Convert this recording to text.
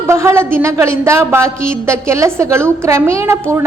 ಬಹಳ ದಿನಗಳಿಂದ ಬಾಕಿ ಇದ್ದ ಕೆಲಸಗಳು ಕ್ರಮೇಣ ಪೂರ್ಣ.